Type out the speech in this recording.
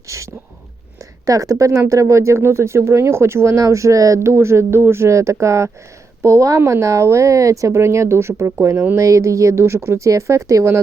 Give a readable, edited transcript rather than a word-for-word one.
Так, тепер нам треба одягнути цю броню, хоч вона вже дуже-дуже така поламана, але ця броня дуже прикольна. У неї є дуже круті ефекти, і вона.